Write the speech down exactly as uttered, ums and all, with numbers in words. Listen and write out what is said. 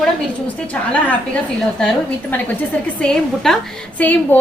కూడా మీరు చూస్తే చాలా హ్యాపీగా ఫీల్ అవుతారు. విత్ మనకి వచ్చేసరికి సేమ్ బుట్ట, సేమ్.